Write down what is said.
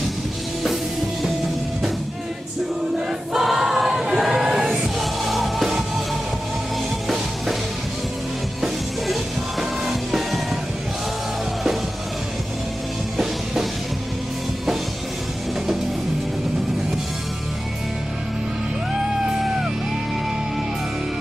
Into the fire.